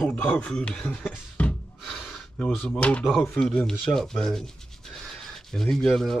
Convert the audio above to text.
Old dog food in it. There was some old dog food in the shop vac, and he got out.